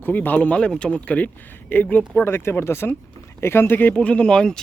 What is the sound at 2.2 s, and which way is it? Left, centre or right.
Speech, left.